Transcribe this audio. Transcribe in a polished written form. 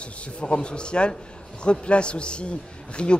Ce forum social replace aussi Rio.